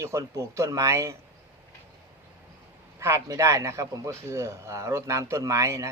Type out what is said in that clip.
คนปลูกต้นไม้ พลาดไม่ได้นะครับ ผมก็คือรดน้ำต้นไม้นะ